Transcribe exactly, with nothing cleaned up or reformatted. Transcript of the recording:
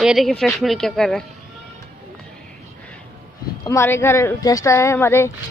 ये देखिए fresh milk क्या कर रहा है। हमारे घर गेस्ट आए हैं हमारे।